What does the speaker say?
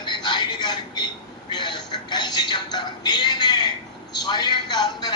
నాయుడు గారికి కలిసి చెప్తాను. నేనే స్వయంగా అందరి.